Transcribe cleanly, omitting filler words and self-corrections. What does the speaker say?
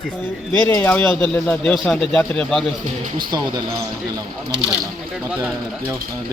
ಬೇರೆ ಯಾವ ಯಾವುದಲ್ಲೆಲ್ಲ ದೇವಸ್ಥಾನದ ಜಾತ್ರೆ ಭಾಗವಹಿಸ್ತೀರಿ? ಉತ್ಸವದೆಲ್ಲ ಇದೆಲ್ಲ ನಮ್ಮದೆಲ್ಲ ಮತ್ತು ದೇವಸ್ಥಾನ.